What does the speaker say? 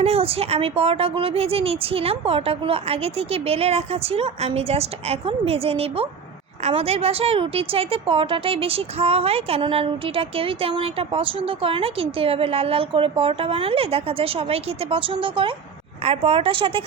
এখানে হচ্ছে আমি পরোটাগুলো ভেজে নিচ্ছিলাম। পরোটাগুলো আগে থেকে বেলে রাখা ছিল, আমি জাস্ট এখন ভেজে নিব। আমাদের বাসায় রুটির চাইতে পরোটাটাই বেশি খাওয়া হয়, কেননা রুটিটা কেউই তেমন একটা পছন্দ করে না, কিন্তু এভাবে লাল লাল করে পরোটা বানালে দেখা যায় সবাই খেতে পছন্দ করে। আর পরোটার সাথে।